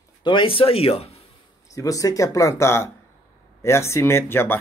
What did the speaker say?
Então é isso aí, ó. Se você quer plantar a semente de abacaxi,